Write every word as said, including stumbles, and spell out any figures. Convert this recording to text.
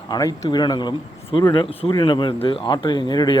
அனைத்து உயிரினங்களும் சூரியன சூரியனிடமிருந்து ஆற்றலை நேரடியாக.